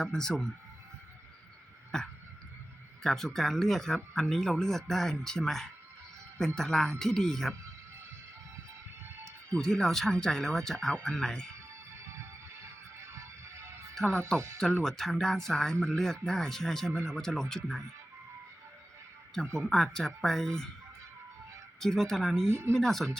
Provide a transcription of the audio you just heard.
มันสุ่ม อ่ะ กลับสู่การเลือกครับ อันนี้เราเลือกได้ใช่ไหม เป็นตารางที่ดีครับ อยู่ที่เราชั่งใจแล้วว่าจะเอาอันไหน ถ้าเราตกจรวดทางด้านซ้ายมันเลือกได้ใช่ไหมเราว่าจะลงจุดไหน อย่างผมอาจจะไป คิดว่าตารางนี้ไม่น่าสนใจ